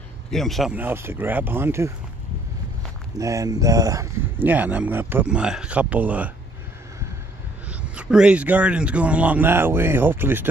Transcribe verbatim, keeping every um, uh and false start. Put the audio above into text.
Give them something else to grab onto. And uh, yeah, and I'm gonna put my couple of raised gardens going along that way. Hopefully still.